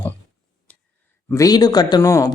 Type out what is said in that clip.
வீடு கட்டணும்.